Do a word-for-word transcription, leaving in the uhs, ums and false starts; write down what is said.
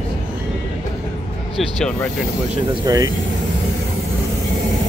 Just chilling right there in the bushes. That's great.